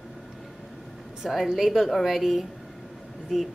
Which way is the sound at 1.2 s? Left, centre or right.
Centre.